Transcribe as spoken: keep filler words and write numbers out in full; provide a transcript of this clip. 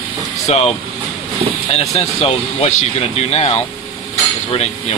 So, in a sense, so what she's gonna do now is we're gonna, you know,